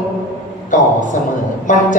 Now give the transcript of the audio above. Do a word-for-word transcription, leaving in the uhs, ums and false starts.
ก่อเสมอมันจะ